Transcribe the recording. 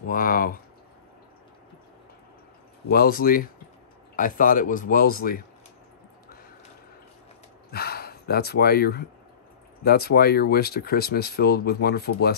Wow. Wellesley. I thought it was Wellesley. That's why your wish to Christmas filled with wonderful blessings.